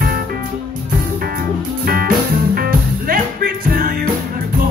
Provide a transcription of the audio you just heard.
Let me tell you about a boy.